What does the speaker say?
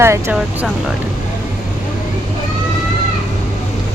याच्यावर चांगलं वाटेल.